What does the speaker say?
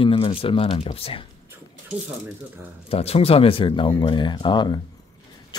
있는 건 쓸만한 게 없어요. 청소하면서 다. 다 청소하면서 나온 거네. 아.